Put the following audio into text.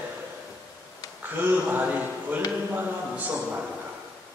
그 말이 얼마나 무서운 말인가.